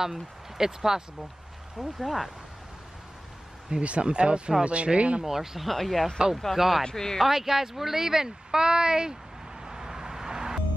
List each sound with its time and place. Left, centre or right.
0.0 s speech: centre
3.8 s speech: right
5.2 s speech: centre
5.7 s speech: centre
6.8 s speech: centre
7.2 s speech: centre
9.7 s vehicle: centre